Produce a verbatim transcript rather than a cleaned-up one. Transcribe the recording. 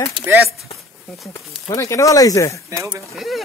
Best. মানে কেনেকুৱা লাগিছে?